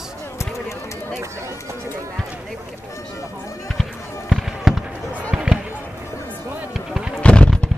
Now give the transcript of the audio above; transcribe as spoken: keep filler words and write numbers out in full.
They were down here, and the neighbor, they were two day matter. The neighbor kept pushing the home.